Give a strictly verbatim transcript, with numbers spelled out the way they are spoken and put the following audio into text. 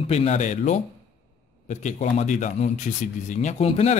Pennarello, perché con la matita non ci si disegna, con un pennarello.